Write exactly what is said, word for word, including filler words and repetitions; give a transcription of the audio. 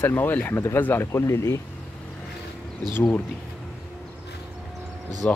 الموالح متغذى على كل الايه الزهور دي. الزهر.